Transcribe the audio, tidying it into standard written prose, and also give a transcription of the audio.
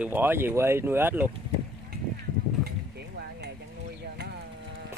Bỏ về quê nuôi ếch luôn. Chuyển qua nghề chăn nuôi cho nó.